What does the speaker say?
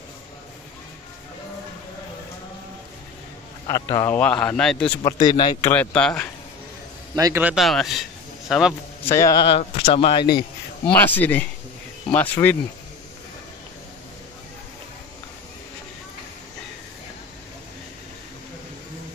Ada wahana itu seperti naik kereta. Naik kereta, Mas. Sama saya bersama ini Mas ini, Mas Win.